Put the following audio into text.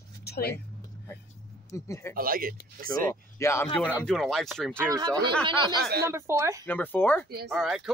Totally. I like it. That's Cool. Sick. Yeah, I'm doing a live stream too. So My name is number 4. Number 4? Yes. All right, cool.